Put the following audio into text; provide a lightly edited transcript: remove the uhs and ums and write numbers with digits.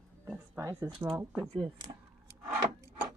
Got spicy smoke. What is this?